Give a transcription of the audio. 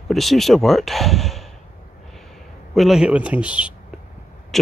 But it seems to have worked. We like it when things